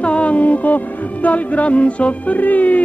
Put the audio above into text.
Stanco dal gran soffrire.